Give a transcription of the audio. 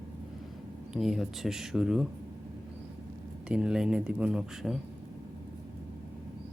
এই হচ্ছে শুরু, তিন লাইনে দিব নকশা।